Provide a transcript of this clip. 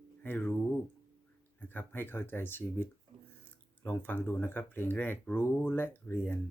ให้รู้นะครับให้เข้าใจชีวิต ลองฟังดูนะครับ เพลงแรกรู้และเรียน